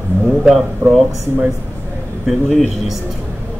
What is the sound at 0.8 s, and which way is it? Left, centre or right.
Speech, right.